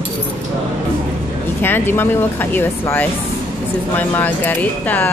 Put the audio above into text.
You can do. Mommy will cut you a slice. This is my margarita.